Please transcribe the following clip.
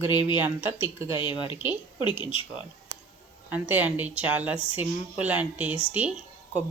Gravy అంతా తిక్కుగా అయ్యే వరకు ఉడికించుకోవాలి. అంతే అండి, చాలా simple and tasty.